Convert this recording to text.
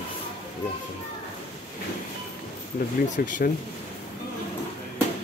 Yeah, leveling section.